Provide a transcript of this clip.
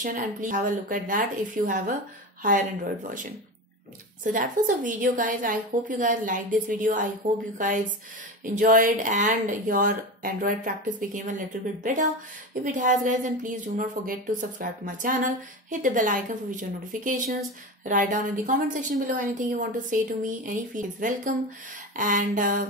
And please have a look at that if you have a higher Android version. So that was the video, guys. I hope you guys liked this video. I hope you guys enjoyed and your Android practice became a little bit better. If it has, guys, then please do not forget to subscribe to my channel, hit the bell icon for future notifications, write down in the comment section below anything you want to say to me. Any feedback is welcome. And